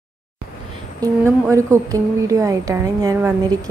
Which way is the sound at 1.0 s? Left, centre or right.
Centre.